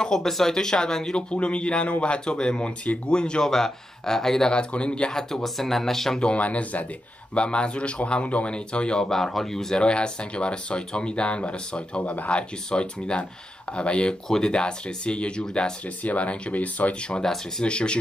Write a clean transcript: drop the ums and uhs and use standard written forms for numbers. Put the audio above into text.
خب به سایت های شرط بندی رو پولو می‌گیرن و حتی به مونتیگو اینجا و اگه دقت کنید می‌گه حتی واسه ننشم دامنه زده و منظورش خب همون dominate ها یا به هر حال user های هستن که برای سایت ها می‌دن، برای سایت ها و به هر کی سایت می‌دن و یه کد دسترسی، یه جور دسترسی برای اینکه به یه سایت شما دسترسی داشته باشید.